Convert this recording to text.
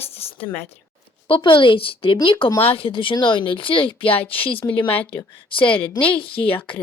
См. Попелиці – дрібні комахи довжиною 0,5-6 мм. Серед них є як